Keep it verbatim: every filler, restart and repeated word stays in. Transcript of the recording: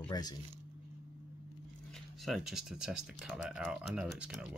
Resin. So just to test the colour out, I know it's going to work.